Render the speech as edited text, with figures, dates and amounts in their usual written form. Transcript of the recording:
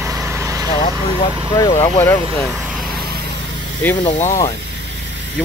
Oh, I pre-wet the trailer. I wet everything. Even the lawn. You